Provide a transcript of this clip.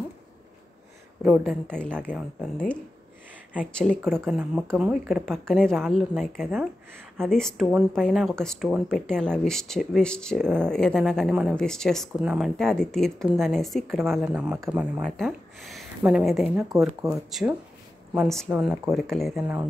Road అంతా ఇలాగే ఉంటుంది. యాక్చువల్లీ ఇక్కడ ఒక నమ్మకము, ఇక్కడ పక్కనే రాళ్ళు ఉన్నాయి కదా, అది స్టోన్ పైన ఒక స్టోన్ పెట్టి అలా విష్ ఏదైనా కానీ మనం విష్ చేసుకున్నామంటే అది తీరుతుందనేసి ఇక్కడ వాళ్ళ నమ్మకం అనమాట. మనం ఏదైనా కోరుకోవచ్చు, మనసులో ఉన్న కోరికలు ఏదైనా.